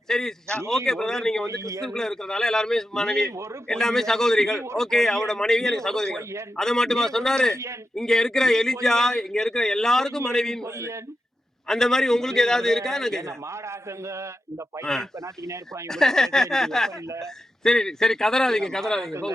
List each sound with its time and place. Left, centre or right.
0.1 s a man's voice: centre
1.5 s a man's voice: right
1.8 s a man's voice: centre
11.7 s a man's voice: centre
13.2 s a man's voice: right
14.9 s a man's voice: centre